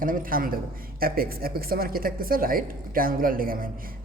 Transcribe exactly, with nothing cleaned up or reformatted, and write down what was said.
এখানে আমি থাম দেবো। অ্যাপেক্স, অ্যাপেক্স আমার কি থাকতেছে? Right triangular ligament.